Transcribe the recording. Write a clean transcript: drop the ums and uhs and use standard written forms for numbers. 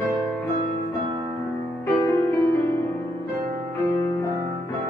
(no speech)